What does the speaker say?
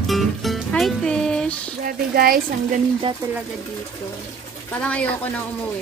Hi, fish! Grabe guys, ang ganda talaga dito. Parang ayoko nang umuwi.